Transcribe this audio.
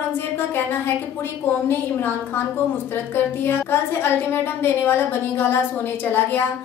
औरंगजेब का कहना है कि पूरी कौम ने इमरान खान को मुस्तरद कर दिया। कल से अल्टीमेटम देने वाला बनीगाला सोने चला गया।